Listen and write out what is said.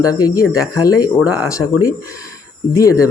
ডাক্তারকে গিয়ে দেখালেই ওরা আশা করি দিয়ে দেবে।